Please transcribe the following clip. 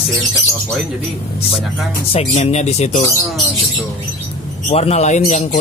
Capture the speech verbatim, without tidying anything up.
Sable point, jadi kebanyakan segmennya di situ. Ah, gitu. Warna lain yang kurang.